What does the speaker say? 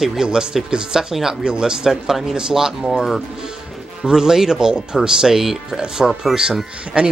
Say realistic, because it's definitely not realistic, but I mean it's a lot more relatable, per se, for a person.